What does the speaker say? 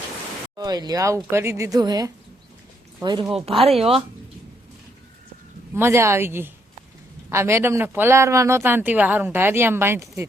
ઓય લ્યો, આવું કરી દીધું હે. વૈરહો ભારે હો, મજા આવી ગઈ. આ મેડમને પલારવા નહોતા ને તેવા હારું ઢારિયામાં બાંધી.